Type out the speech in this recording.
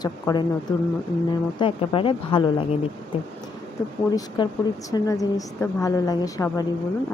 করে নতুনের মতো, একেবারে ভালো লাগে দেখতে। তো পরিষ্কার পরিচ্ছন্ন জিনিস তো ভালো লাগে সবারই বলুন।